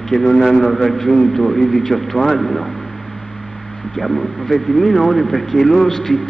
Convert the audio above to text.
Che non hanno raggiunto i 18 anni. Si chiamano profeti minori perché i loro scritti